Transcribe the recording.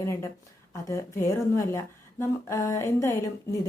അത് വേറൊന്നുമല്ല, എന്തായാലും.